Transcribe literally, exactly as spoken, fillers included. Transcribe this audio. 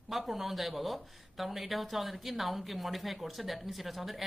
বা প্রোনাউন যাই বলো। তার মানে এটা হচ্ছে আমাদের কি নাউনকে মডিফাই করছে, that means এটা হচ্ছে আমাদের।